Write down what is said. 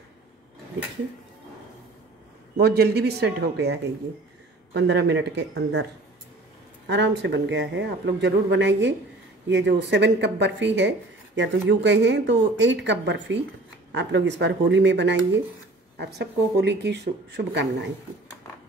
देखिए बहुत जल्दी भी सेट हो गया है ये, 15 मिनट के अंदर आराम से बन गया है। आप लोग ज़रूर बनाइए। ये जो 7 कप बर्फ़ी है, या तो यूँ कहें तो 8 कप बर्फ़ी आप लोग इस बार होली में बनाइए। आप सबको होली की शुभकामनाएं।